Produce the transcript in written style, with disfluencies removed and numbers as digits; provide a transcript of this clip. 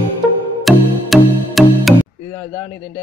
ഇതാണ് ഇതിന്റെ.